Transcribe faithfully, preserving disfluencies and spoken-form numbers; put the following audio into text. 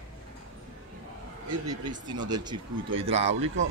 Il ripristino del circuito idraulico.